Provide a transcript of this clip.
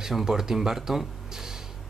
Por Tim Burton.